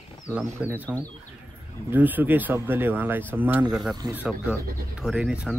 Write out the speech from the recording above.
लम्कनेछौँ। जुनसुकै शब्दले उहाँलाई सम्मान गर्दा पनि शब्द थोरै नै छन्।